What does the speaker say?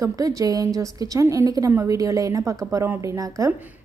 Welcome to JN Jo's kitchen. இன்றைக்கி நம்ம வீடியோவில் என்ன பார்க்க போகிறோம் அப்படின்னாக்க,